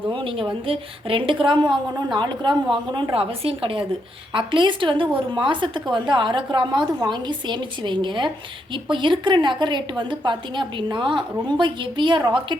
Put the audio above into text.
நீங்கள் வந்து 2 கிராம் வாங்கணும், 4 கிராம் வாங்கணுன்ற அவசியம் கிடையாது. அட்லீஸ்ட் வந்து ஒரு மாதத்துக்கு வந்து அரை கிராமாவது வாங்கி சேமித்து வைங்க. இப்போ இருக்கிற நகை ரேட்டு வந்து பார்த்தீங்க அப்படின்னா ரொம்ப ஹெவியாக ராக்கெட்.